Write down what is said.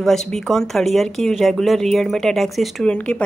वर्ष BCom third year की regular readmit and ex student की।